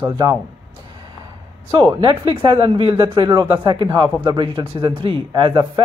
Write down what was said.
Down. So, Netflix has unveiled the trailer of the second half of the Bridgerton Season 3 as the